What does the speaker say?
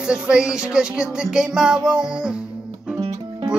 Essas faíscas que te queimavam.